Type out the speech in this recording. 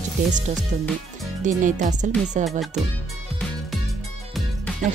Taste వస్తుంది. దీన్ని అయితే అసలు మిస్ అవ్వద్దు.